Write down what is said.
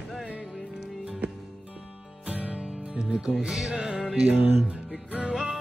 And it goes beyond.